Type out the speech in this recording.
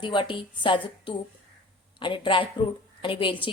वाटी साजूक तूप आणि ड्रायफ्रूट आणि वेलची.